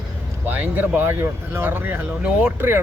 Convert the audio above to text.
ഭയങ്കര ഭാഗ്യമാണ്, ലോട്ടറിയാണ്.